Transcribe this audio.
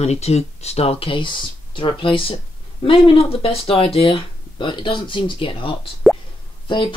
92 style case to replace it. Maybe not the best idea, but it doesn't seem to get hot. They